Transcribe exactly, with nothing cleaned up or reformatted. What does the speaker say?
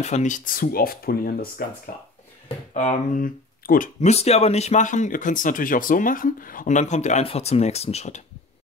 Einfach nicht zu oft polieren, das ist ganz klar. Ähm, gut, müsst ihr aber nicht machen. Ihr könnt es natürlich auch so machen und dann kommt ihr einfach zum nächsten Schritt.